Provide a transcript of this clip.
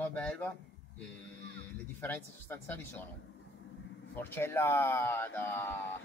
Belva, le differenze sostanziali sono forcella da